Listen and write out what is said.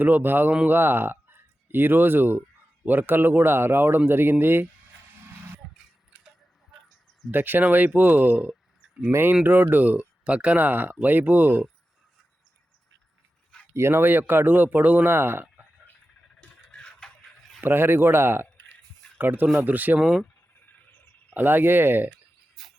ఇందులో భాగంగా ఈరోజు వర్కర్లు కూడా రావడం జరిగింది. దక్షిణ వైపు మెయిన్ రోడ్డు పక్కన వైపు 81 అడుగుల పొడవున ప్రహరీ గోడ కడుతున్న దృశ్యము. అలాగే.